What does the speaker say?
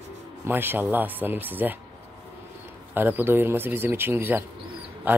Maşallah aslanım size. Arap'ı doyurması bizim için güzel.